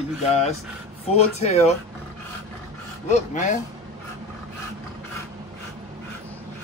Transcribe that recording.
You guys, full tail. Look, man.